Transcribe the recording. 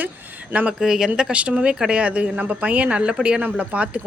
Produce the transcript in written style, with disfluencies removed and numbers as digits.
நமக்கு எந்த கஷ்டமுமே கிடையாது. நம்ம பையன் நல்லபடியாக நம்மளை பார்த்துக்குவான்.